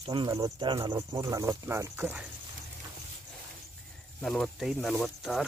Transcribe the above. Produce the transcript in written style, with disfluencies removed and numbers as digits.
42, 43, 44, 45, 46.